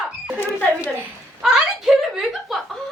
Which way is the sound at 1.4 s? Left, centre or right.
Centre.